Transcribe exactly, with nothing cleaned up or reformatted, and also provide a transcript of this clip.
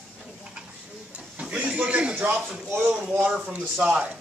Please look at the drops of oil and water from the side.